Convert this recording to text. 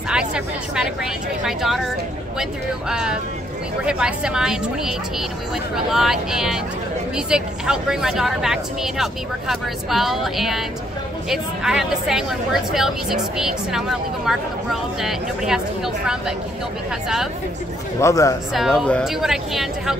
I suffered a traumatic brain injury. My daughter went through, we were hit by a semi in 2018, and we went through a lot, and music helped bring my daughter back to me and helped me recover as well. And I have the saying, when words fail, music speaks, and I want to leave a mark in the world that nobody has to heal from, but can heal because of. I love that. So I love that. Do what I can to help.